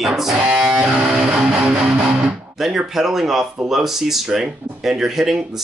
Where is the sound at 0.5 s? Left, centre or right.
Centre.